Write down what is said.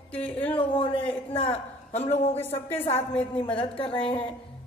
कि इन लोगों ने इतना हम लोगों के सबके साथ में इतनी मदद कर रहे हैं।